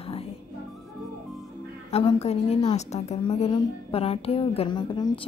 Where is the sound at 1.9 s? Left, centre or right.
Left.